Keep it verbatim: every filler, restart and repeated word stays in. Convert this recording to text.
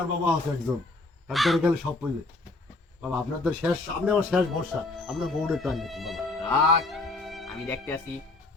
বাবা আছে একজন, তার দ্বারা গেলে সব পাইবে। বাবা, আপনাদের শেষ, আপনি আমার শেষ ভরসা, আপনার বউডের টাইম বাবা। রাখ, আমি দেখতে আসি।